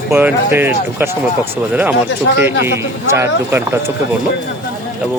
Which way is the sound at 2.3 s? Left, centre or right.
Left.